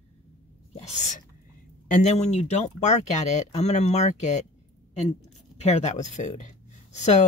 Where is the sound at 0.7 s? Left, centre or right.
Left.